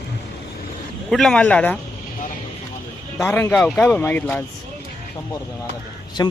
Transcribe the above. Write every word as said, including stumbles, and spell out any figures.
कुठला माल दादा? धारणगाव. काय भाव मागितला आज? शंभर रुपये मागत. शंभर.